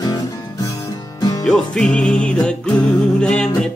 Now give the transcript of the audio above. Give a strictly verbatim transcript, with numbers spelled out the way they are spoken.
Your feet are glued and they're